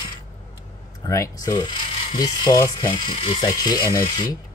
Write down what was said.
Alright, so this force is actually energy.